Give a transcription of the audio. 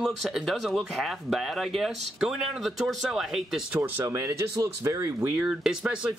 It doesn't look half bad, I guess. Going down to the torso, I hate this torso, man. It just looks very weird, especially